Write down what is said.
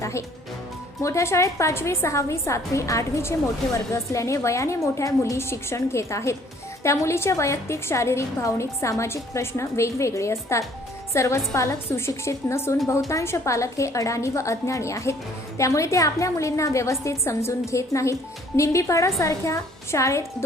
आहे. मोठ्या शाळेत पाचवी, सहावी, सातवी, आठवीचे मोठे वर्ग असल्याने वयाने मोठ्या मुली शिक्षण घेत आहेत. त्या मुलीचे वैयक्तिक, शारीरिक, भावनिक, सामाजिक प्रश्न वेगवेगळे असतात. सर्वच पालक सुशिक्षित नसून बहुतांश पालक हे अडाणी व अज्ञानी आहेत. त्यामुळे ते आपल्या मुलींना व्यवस्थित समजून घेत नाहीत. निंबीपाडासारख्या शाळेत.